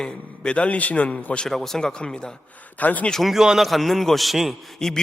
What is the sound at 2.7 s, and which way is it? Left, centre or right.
Speech, left.